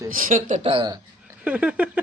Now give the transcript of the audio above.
70 টাকা।